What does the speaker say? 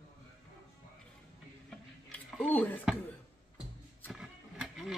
Ooh, that's good.